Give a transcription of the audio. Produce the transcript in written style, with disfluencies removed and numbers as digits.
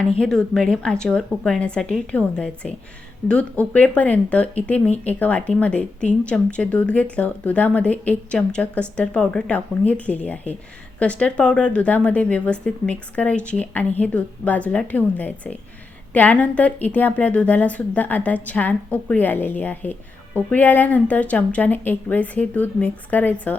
आणि हे दूध मिडियम आचेवर उकळण्यासाठी ठेवून द्यायचे. दूध उकळेपर्यंत इथे मी एका वाटीमध्ये 3 चमचे दूध घेतलं. दुधामध्ये 1 चमचा कस्टर्ड पावडर टाकून घेतलेली आहे. कस्टर्ड पावडर दुधामध्ये व्यवस्थित मिक्स करायची आणि हे दूध बाजूला ठेवून द्यायचे. त्यानंतर इथे आपल्या दुधालासुद्धा आता छान उकळी आलेली आहे. उकळी आल्यानंतर चमच्याने एक वेळेस हे दूध मिक्स करायचं.